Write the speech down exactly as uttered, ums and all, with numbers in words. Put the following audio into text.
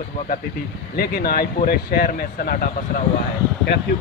हुआ करती थी, लेकिन आज पूरे शहर में सन्नाटा पसरा हुआ है। कर्फ्यू।